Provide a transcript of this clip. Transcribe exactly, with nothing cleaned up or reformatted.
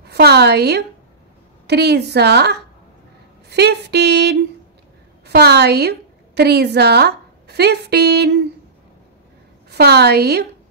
Five threes are fifteen. Five threes are fifteen. Five.